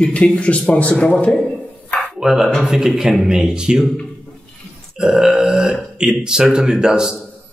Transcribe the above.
You take responsibility? Well, I don't think it can make you. It certainly does.